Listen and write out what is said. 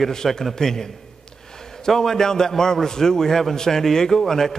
Get a second opinion. So I went down to that marvelous zoo we have in San Diego, and I